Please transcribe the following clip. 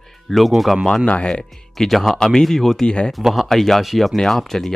लोगों का मानना है कि जहां अमीरी होती है वहां अय्याशी अपने आप चली।